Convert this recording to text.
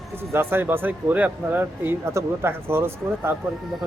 কিছু যাচাই বাছাই করে আপনারা এই এতগুলো টাকা খরচ করে তারপরে কিন্তু আপনারা।